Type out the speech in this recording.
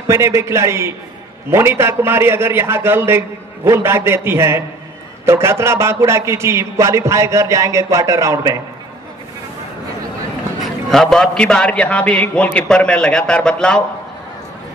पहने हुए खिलाड़ी मोनिता कुमारी अगर यहाँ गोल दाग देती है तो खतरा बांकुड़ा की टीम क्वालिफाई कर जाएंगे क्वार्टर राउंड में। अब की बार यहाँ भी गोलकीपर में लगातार बदलाव।